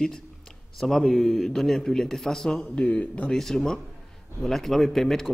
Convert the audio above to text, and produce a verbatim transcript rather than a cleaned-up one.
Ça va me donner un peu l'interface d'enregistrement, voilà, qui va me permettre.